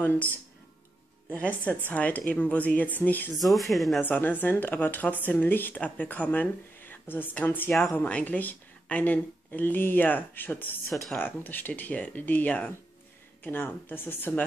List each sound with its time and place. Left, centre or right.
0.0 s speech: left
1.3 s speech: centre
3.3 s speech: centre
4.0 s speech: left